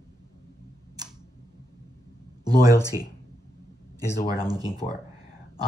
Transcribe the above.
Loyalty is the word I'm looking for.